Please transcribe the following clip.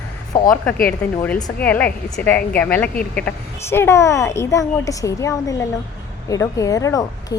ഫോർക്കൊക്കെ എടുത്ത് നൂഡിൽസൊക്കെ അല്ലേ, ഇച്ചിരി ഗമലൊക്കെ ഇരിക്കട്ടെ. ശേടാ, ഇതങ്ങോട്ട് ശരിയാവുന്നില്ലല്ലോ. എടോ കേറടോ.